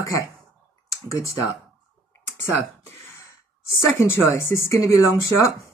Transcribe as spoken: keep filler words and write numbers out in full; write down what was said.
Okay, good start. So, second choice. This is going to be a long shot.